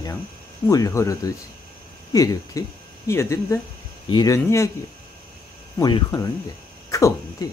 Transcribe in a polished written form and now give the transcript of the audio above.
그냥 물 흐르듯이 이렇게 해야 된다. 이런 이야기야. 물 흐르는데 가운데.